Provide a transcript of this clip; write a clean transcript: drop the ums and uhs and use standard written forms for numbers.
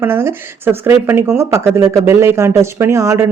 பண்ணாதவங்க சப்ஸ்கிரைப் பண்ணிக்கோங்க. பக்கத்தில் இருக்க bell icon touch பண்ணி ஆல்.